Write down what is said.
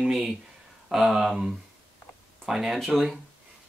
Me financially.